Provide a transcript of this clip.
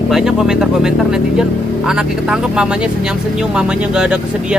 Banyak komentar-komentar netizen, anaknya ketangkep, mamanya senyum-senyum, mamanya nggak ada kesedihan.